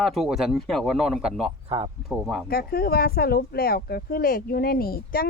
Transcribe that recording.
ธุว่าซั่นเมียว่านอนนำกันเนาะ ครับ โทรมา ก็คือว่าสรุปแล้วก็คือเลขอยู่ในนี่จัง